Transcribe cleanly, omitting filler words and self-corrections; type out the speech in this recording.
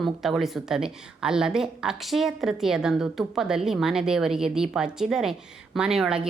ಮುಕ್ತಗೊಳಿಸುತ್ತದೆ. ಅಲ್ಲದೆ ಅಕ್ಷಯ ತೃತೀಯದಂದು ತುಪ್ಪದಲ್ಲಿ ಮನೆ ದೇವರಿಗೆ ದೀಪ ಹಚ್ಚಿದರೆ ಮನೆಯೊಳಗೆ.